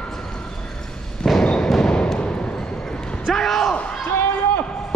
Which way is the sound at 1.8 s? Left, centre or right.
Centre.